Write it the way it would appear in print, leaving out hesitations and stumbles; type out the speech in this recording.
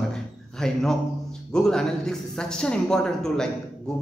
I know Google Analytics is such an important tool like Google.